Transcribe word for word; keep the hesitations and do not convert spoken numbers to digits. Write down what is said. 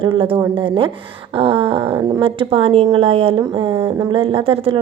ഉള്ളത് കൊണ്ട് തന്നെ മറ്റു പാനീയങ്ങളായാലും നമ്മൾ എല്ലാ തരത്തിലുള്ള.